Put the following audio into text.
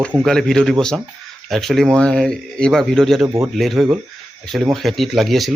বহুত সোনকালে ভিডিঅ' দিব চাম। একচুৱেলি মই এইবাৰ ভিডিঅ' দিয়াটো বহুত লেট হৈ গ'ল। একচুৱেলি মই খেতিত লাগি আছিলোঁ।